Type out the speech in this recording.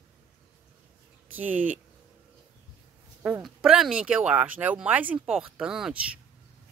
Que, pra mim, que eu acho, né, o mais importante.